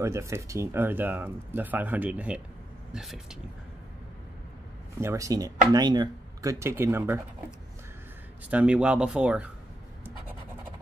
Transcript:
Or the 15, or the 500 hit. The 15. Never seen it. Niner. Good ticket number. It's done me well before.